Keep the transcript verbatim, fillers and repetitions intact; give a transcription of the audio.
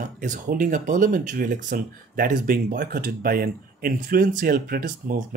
Is holding a parliamentary election that is being boycotted by an influential protest movement.